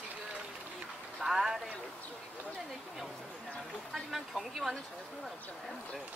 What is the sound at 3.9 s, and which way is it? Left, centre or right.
Speech, centre.